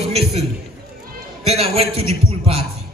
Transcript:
Missing. Then I went to the pool party.